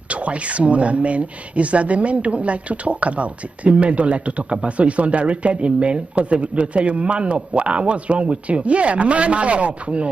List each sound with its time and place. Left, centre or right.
0.1 s speech: right